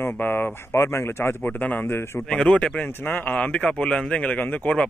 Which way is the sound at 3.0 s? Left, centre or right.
Left.